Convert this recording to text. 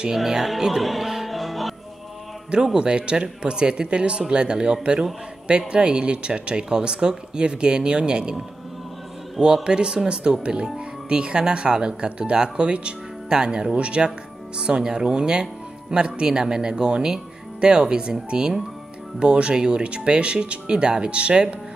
Činija i drugih. Drugu večer posjetitelji su gledali operu Petra Iljića Čajkovskog Jevgenij Onjegin. U operi su nastupili Tihana Havelka-Tudaković, Tanja Ruždjak, Sonja Runje, Martina Menegoni, Teo Vizintin, Bože Jurić-Pešić i David Šeb.